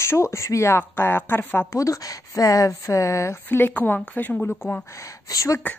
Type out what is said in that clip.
شو شوية قرفه بودغ في les coins، كيفاش نقولوا coins، في شوك.